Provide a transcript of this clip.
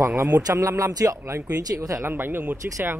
Khoảng là 155 triệu là anh quý anh chị có thể lăn bánh được một chiếc xe.